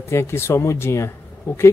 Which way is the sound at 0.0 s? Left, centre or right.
Left.